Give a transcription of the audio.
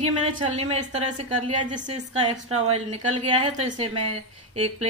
ये मैंने छलनी में इस तरह से कर लिया जिससे इसका एक्स्ट्रा ऑयल निकल गया है। तो इसे मैं एक प्लेट।